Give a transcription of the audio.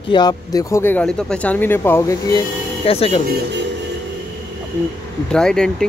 कि आप देखोगे गाड़ी तो पहचान भी नहीं पाओगे कि ये कैसे कर दिया। Dry denting.